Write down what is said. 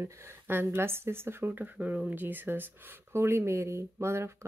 and blessed is the fruit of your womb, Jesus. Holy Mary, Mother of God,